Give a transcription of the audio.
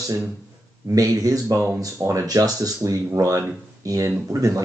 Made his bones on a Justice League run in, would have been like